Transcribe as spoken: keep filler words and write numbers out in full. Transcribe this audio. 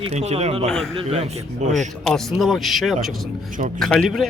Denk geliyor mu? İlk olanlar olabilir Bak, görüyor belki. musun? Boş. Evet, aslında bak şey yapacaksın. Çok güzel. Kalibre.